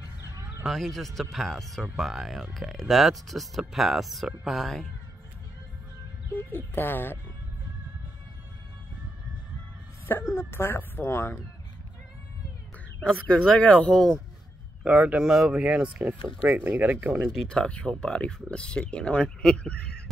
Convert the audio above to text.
Oh, he's just a passerby. Okay, that's just a passerby. Look at that. Setting the platform. That's good, 'cause I got a whole yard to mow over here, and it's going to feel great when you got to go in and detox your whole body from this shit, you know what I mean?